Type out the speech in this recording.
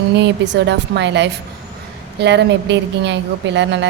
New episode of my life. எல்லோரும் எப்படி இருக்கீங்க? I hope எல்லோரும் நல்லா.